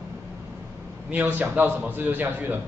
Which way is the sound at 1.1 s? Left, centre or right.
Centre.